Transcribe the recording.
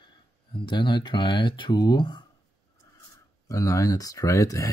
And then I try to align it straight.